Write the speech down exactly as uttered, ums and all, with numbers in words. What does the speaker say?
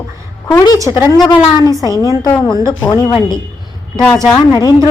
కూడి చతురంగ బలాన్ని సైన్యంతో ముందు పోనివ్వండి. రాజా నరేంద్రుడు.